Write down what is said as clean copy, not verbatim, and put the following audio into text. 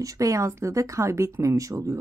Şu beyazlığı da kaybetmemiş oluyor.